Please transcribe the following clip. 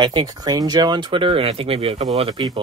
I think Crane Joe on Twitter, and I think maybe a couple of other people.